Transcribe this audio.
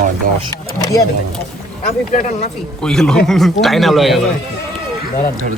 10। কই গেল? টাইনা লয়ে গেল।